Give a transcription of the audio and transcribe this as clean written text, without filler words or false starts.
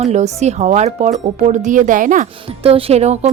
লস্যি হওয়ার পর ওপর দিয়ে দেয় না, তো সেরকম।